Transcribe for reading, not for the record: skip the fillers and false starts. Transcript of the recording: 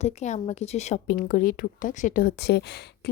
থেকে আমরা কিছু শপিং করি টুকটাক, সেটা হচ্ছে।